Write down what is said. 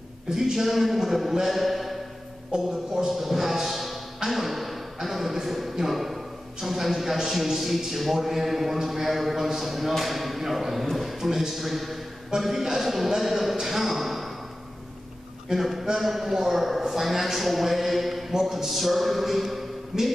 If you gentlemen would have led over the course of the past, I know the different, sometimes you guys change seats, you're voted in, one's mayor, one's something else, and, from the history. But if you guys would have led the town in a better, more financial way, more conservatively, maybe.